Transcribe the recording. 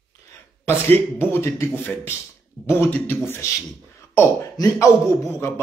Parce que Bubu tɛ Diko fɛ bi, Bubu tɛ Diko fɛ sini. Ɔ, ni aw b'o Bubu ka.